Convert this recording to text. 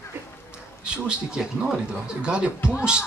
Siųsti kiek nori dvasių, gali pūsti.